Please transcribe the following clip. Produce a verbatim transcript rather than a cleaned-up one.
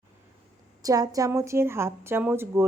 চা চামচের হাফ চামচ।